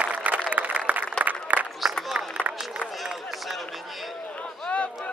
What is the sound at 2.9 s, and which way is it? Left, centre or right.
Run, centre.